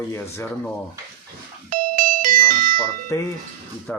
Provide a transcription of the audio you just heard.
Зерно на порти і так.